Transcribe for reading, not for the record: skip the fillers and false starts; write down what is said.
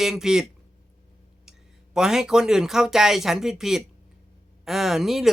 องผิด ปล่อยให้คนอื่นเข้าใจฉันผิดผิด นี่หรือ